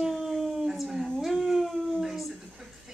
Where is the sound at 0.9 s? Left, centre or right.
Centre.